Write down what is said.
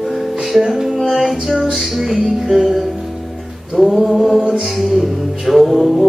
生来就是一个多情种。